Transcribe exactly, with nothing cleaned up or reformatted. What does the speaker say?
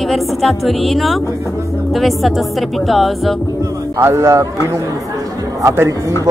Università Torino, dove è stato strepitoso. Al, in un aperitivo.